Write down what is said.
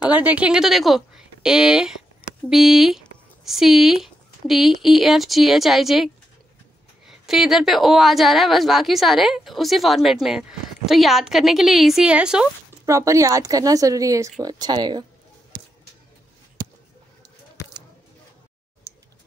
अगर देखेंगे तो देखो A B C D E F G H I J, फिर इधर पे ओ आ जा रहा है, बस बाकी सारे उसी फॉर्मेट में है। तो याद करने के लिए इजी है, सो प्रॉपर याद करना ज़रूरी है इसको, अच्छा रहेगा।